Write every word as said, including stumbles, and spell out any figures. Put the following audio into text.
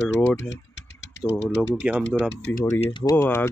Road है, तो लोगों की आमदोरफ्त भी हो रही है। वो आग।